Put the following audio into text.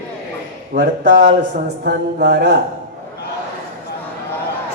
વડતાલ સંસ્થાન દ્વારા.